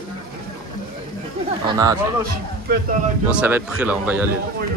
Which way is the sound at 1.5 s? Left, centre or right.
Centre.